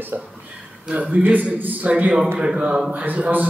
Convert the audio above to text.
Sir. VVS, it's slightly off track. I was